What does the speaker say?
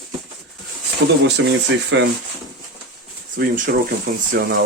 Сподобався мені цей фен своїм широким функціоналом.